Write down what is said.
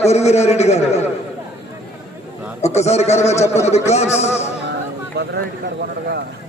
కొరివీరారెడ్డి గారు. ఒక్కసారి కరమా చెప్పండి బిగ్ క్లాప్స్.